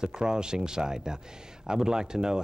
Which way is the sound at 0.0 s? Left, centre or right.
Right.